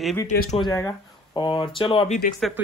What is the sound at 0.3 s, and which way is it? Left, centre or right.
Speech, left.